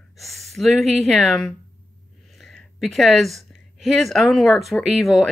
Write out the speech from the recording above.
Slew he him, because his own works were evil.